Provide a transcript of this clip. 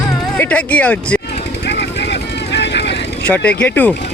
এটা কি হচ্ছে? শটে ঘেটু।